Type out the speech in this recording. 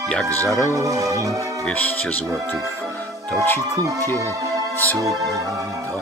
Jak zarobi 200 złotych, to ci kupię cudny dom.